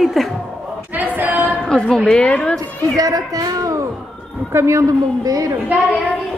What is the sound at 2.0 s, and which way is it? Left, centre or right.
Speech, centre.